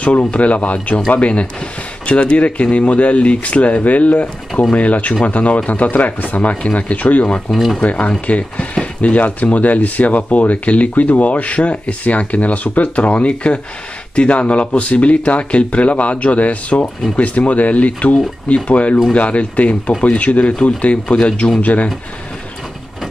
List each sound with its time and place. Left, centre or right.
0.0 s speech: left